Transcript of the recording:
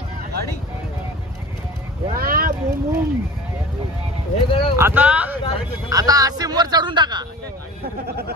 आता आता आसिम वर चढून टाका.